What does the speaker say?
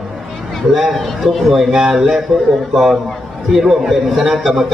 และทุกหน่วยงานและทุกองค์กรที่ร่วมเป็นคณะกรรมการ